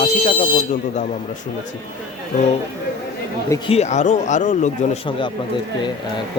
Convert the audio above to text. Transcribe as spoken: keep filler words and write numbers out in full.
আশি টাকা পর্যন্ত দাম আমরা শুনেছি। তো দেখি আরও আরও লোকজনের সঙ্গে আপনাদেরকে।